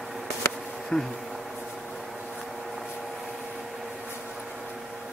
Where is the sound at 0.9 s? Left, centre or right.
Centre.